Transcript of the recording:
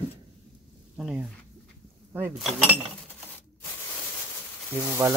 Ano yan? Ano ibig sabihin? Hindi mo ba alam?